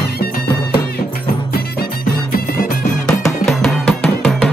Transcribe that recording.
(no speech)